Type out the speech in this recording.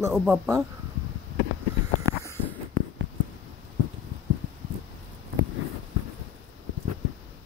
Little Bubba.